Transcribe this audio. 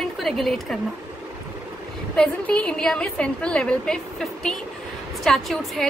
को रेगुलेट करना। Presently India में सेंट्रल लेवल पे 50 स्टैट्यूट्स है।